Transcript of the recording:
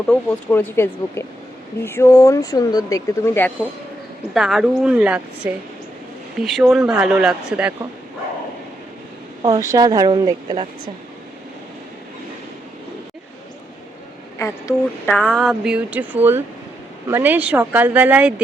ফটোও পোস্ট করেছি ফেসবুকে। ভীষণ সুন্দর দেখতে, তুমি দেখো দারুণ লাগছে, ভীষণ ভালো লাগছে, দেখো অসাধারণ দেখতে লাগছে, এতটা বিউটিফুল। মানে সকালবেলায়।